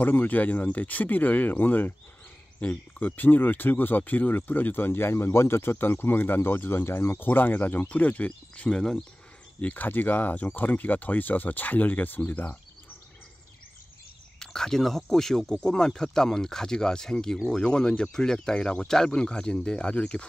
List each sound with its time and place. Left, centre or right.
0.0 s speech: left
8.6 s speech: centre
9.6 s speech: left
14.4 s speech: centre